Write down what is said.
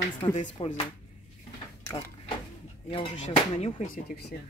Шанс надо использовать. Так, я уже сейчас нанюхаюсь этих всех.